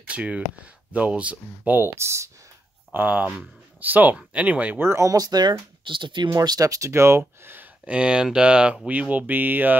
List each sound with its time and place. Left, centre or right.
0.0 s speech: centre
0.9 s a sound: centre
2.0 s speech: right
2.9 s speech: right
3.8 s a sound: right
4.7 s speech: right
5.1 s speech: right
6.4 s speech: right
7.8 s speech: centre
8.8 s a sound: centre